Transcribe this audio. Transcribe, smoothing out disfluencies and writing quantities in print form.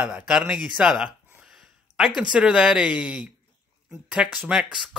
Carne guisada. I consider that a Tex-Mex